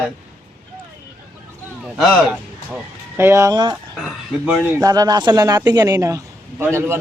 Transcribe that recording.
Ay, Kaya nga, good morning. naranasan na natin yan eh, no? Dalawa.